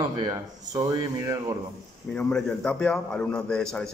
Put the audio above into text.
Buenos días, soy Miguel Gordo. Mi nombre es Joel Tapia, alumno de Salesianos.